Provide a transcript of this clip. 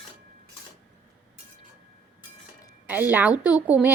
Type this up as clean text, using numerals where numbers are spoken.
আর লাউ তো কমে।